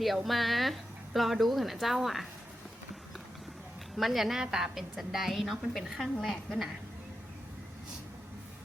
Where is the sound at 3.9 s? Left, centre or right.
Centre.